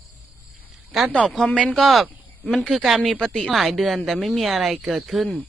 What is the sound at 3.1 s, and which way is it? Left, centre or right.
Speech, centre.